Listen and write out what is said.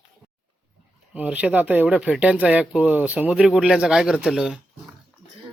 वर्षात आता एवढ्या फेट्यांचा, या समुद्री कुर्ल्यांचा काय करतलं?